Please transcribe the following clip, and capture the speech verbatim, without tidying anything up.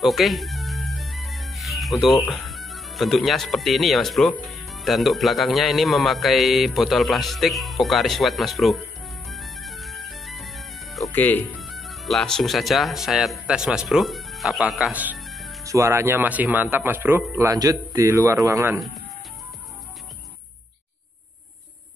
Oke, untuk bentuknya seperti ini ya Mas Bro. Dan untuk belakangnya ini memakai botol plastik Pocari Sweat Mas Bro. Oke, langsung saja saya tes Mas Bro, apakah suaranya masih mantap Mas Bro. Lanjut di luar ruangan.